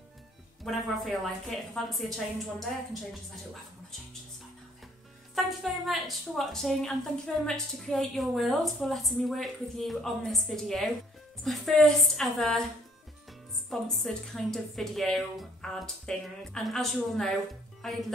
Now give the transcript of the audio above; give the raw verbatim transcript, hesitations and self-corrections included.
Whenever I feel like it. If I fancy a change one day, I can change this. I don't ever want to change this right now though. Thank you very much for watching, and thank you very much to Create Your World for letting me work with you on this video. It's my first ever sponsored kind of video ad thing, and as you all know, I